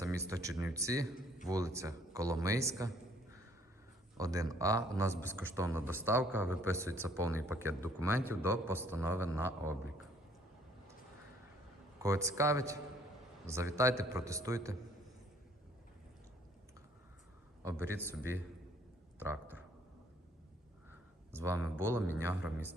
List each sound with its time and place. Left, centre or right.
0.3 s a man's voice: centre
4.2 s a man's voice: centre
12.0 s a man's voice: centre
17.6 s a man's voice: centre
21.3 s a man's voice: centre